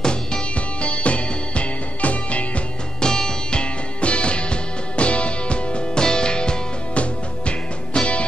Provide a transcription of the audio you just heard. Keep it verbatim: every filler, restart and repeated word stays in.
(no speech)